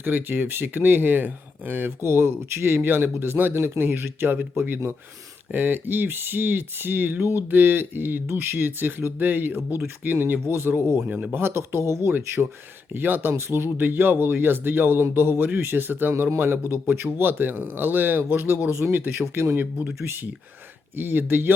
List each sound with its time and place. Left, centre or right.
0.0 s speech: right
2.0 s speech: right
5.5 s speech: right
11.0 s speech: right
11.3 s speech: right
11.5 s speech: right
12.1 s speech: right
13.3 s speech: right
17.2 s speech: right
20.9 s speech: right